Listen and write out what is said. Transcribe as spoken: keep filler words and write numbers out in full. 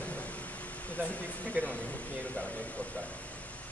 膝引きつけるのに腹筋いるからね、こっから。